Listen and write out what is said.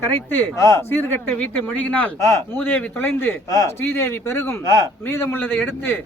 கரைத்து சீர்கெட்ட வீட்டை மொழிகினால் மூதேவி தொலைந்து ஸ்ரீதேவி பெருகும். மீதமுள்ளதை எடுத்து.